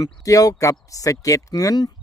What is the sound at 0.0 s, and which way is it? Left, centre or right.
Speech, left.